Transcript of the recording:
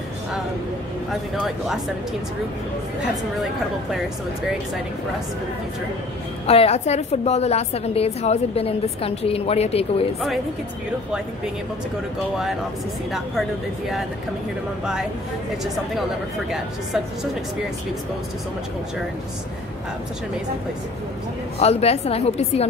As we know, like the last 17s group had some really incredible players, so it's very exciting for us for the future. All right, outside of football, the last 7 days, how has it been in this country and what are your takeaways? Oh, I think it's beautiful. I think being able to go to Goa and obviously see that part of India and then coming here to Mumbai, it's just something I'll never forget. Just such an experience to be exposed to so much culture and just such an amazing place. All the best, and I hope to see you on